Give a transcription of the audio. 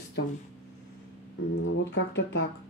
Вот как-то так.